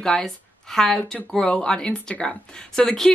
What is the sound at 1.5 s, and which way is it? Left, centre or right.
A woman's voice, centre.